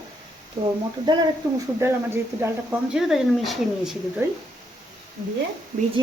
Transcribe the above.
তো মটর ডাল আর একটু মুসুর ডাল, আমার যেহেতু ডালটা কম ছিল তাই জন্য মিশিয়ে নিয়েছি দুটোই, দিয়ে ভিজিয়ে।